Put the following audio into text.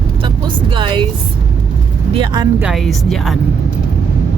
Tapos guys, diyan guys, diyan.